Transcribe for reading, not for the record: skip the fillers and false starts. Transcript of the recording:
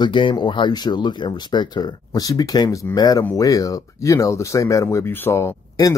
The game or how you should look and respect her. When she became as Madame Web, you know, the same Madame Web you saw in the